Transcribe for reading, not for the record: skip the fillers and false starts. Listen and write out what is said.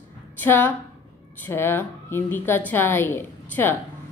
छ, छ हिंदी का छ है ये छ।